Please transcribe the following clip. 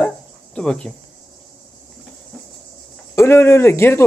Dur bakayım. Öyle öyle öyle geri doğru.